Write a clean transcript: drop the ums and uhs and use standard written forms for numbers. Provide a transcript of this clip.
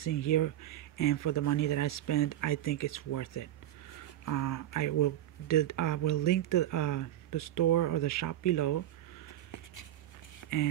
Here, and for the money that I spent, I think it's worth it. I will link the store or the shop below.